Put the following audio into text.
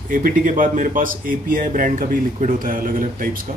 APT के बाद मेरे पास API brand का भी लिक्विड होता है अलग अलग टाइप्स का।